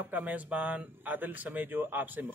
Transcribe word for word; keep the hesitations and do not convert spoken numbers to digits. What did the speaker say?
आपका मेज़बान आदिल समेजो आपसे।